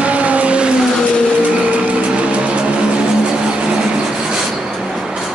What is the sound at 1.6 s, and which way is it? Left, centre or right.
Music, right.